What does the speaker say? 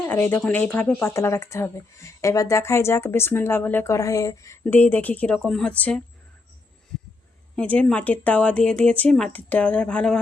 আর এই দেখুন, এইভাবে পাতলা রাখতে হবে। এবার দেখাই যাক, বিসমিল্লাহ বলে কড়াইয়ে দিয়ে দেখি কীরকম হচ্ছে। এই যে মাটির তাওয়া দিয়ে দিয়েছি, মাটির তাওয়া ভালোভাবে।